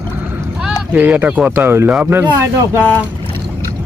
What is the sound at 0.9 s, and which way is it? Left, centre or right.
Speech, centre.